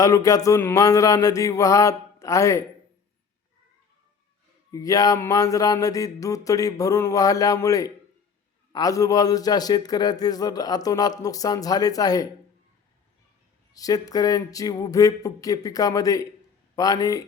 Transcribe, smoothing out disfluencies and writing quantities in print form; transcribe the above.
तालुक्यातून मांजरा नदी वाहत आहे. या मांजरा नदी दुथडी भरून वाहल्यामुळे आजूबाजूच्या शेतकऱ्याचे तर अतोनात नुकसान झालेच आहे. शेतकऱ्यांची उभे पुक्के पिकामध्ये पाणी.